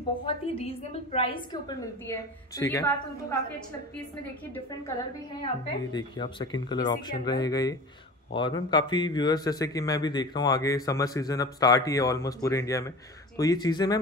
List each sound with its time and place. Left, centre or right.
0.3 s a woman's voice: left
5.4 s a man's voice: centre